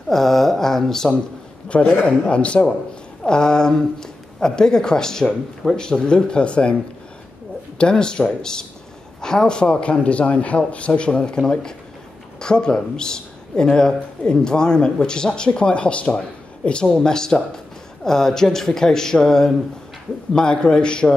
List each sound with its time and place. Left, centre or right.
0.1 s speech: centre
2.0 s speech: left
3.3 s a man's voice: centre; by 10.9 s left
10.9 s speech: left